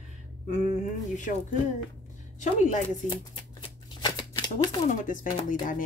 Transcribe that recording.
You sure could. Show me legacy. So what's going on with this family dynamic?